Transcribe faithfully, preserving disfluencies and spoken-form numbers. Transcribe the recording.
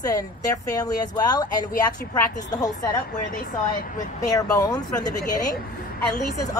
And their family as well. And we actually practiced the whole setup where they saw it with bare bones from the beginning. And Lisa's